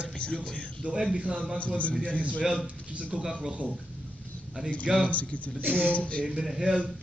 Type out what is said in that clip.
דואג בכלל מה קורה במדינת ישראל שזה כל כך רחוק. אני גם בתור מנהל.